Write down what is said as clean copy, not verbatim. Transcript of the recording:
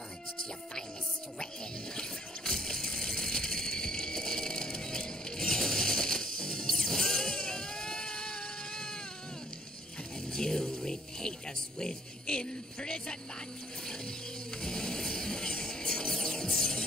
Forged your finest weapon. And you repaid us with imprisonment!